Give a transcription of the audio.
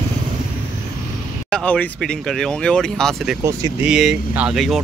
और स्पीडिंग कर रहे होंगे। और यहाँ से देखो सीधी ये यहाँ आ गई और।